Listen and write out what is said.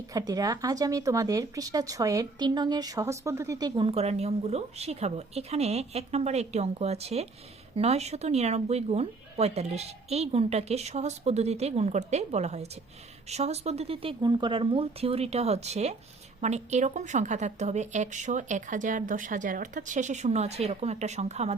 শিক্ষার্থীরা, আজ আমি তোমাদের পৃষ্ঠা 6-এর 3 নংয়ের সহজ পদ্ধতিতে গুণ করার নিয়মগুলো শেখাবো। এখানে 1 নম্বরে একটি অঙ্ক আছে 999 গুণ 45। এই গুণটাকে সহজ পদ্ধতিতে গুণ করতে বলা হয়েছে। সহজ পদ্ধতিতে গুণ করার মূল থিওরিটা হচ্ছে, মানে এরকম সংখ্যা থাকতে হবে 100, 1000, 10,000, অর্থাৎ শেষে শূন্য আছে এরকম একটা সংখ্যা আমাদের।